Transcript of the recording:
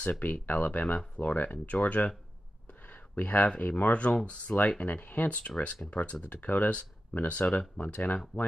Mississippi, Alabama, Florida, and Georgia. We have a marginal, slight, and enhanced risk in parts of the Dakotas, Minnesota, Montana,